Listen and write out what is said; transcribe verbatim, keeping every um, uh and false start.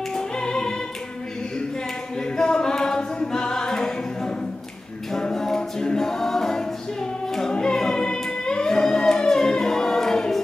Can you come out tonight? Come out tonight. Come, come, come out tonight.